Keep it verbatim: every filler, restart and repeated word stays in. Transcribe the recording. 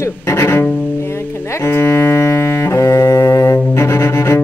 Two. And connect.